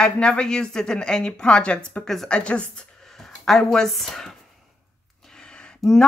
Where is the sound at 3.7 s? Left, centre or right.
Centre.